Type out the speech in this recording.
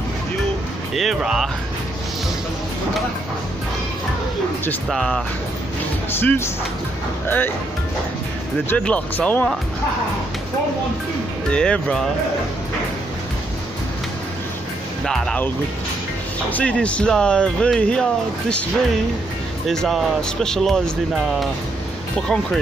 Yeah, bruh. Just, Sus. Hey. The dreadlocks, I want. Yeah, bruh. Nah, all good. See this V here? This V is specialized in for concrete.